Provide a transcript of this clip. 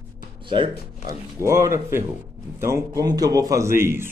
Certo? Agora ferrou. Então, como que eu vou fazer isso?